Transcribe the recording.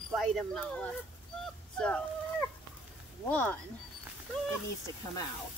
Bite him, Nala. So, one, it needs to come out.